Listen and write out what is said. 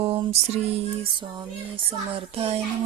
ओम श्री स्वामी समर्थाय नमः.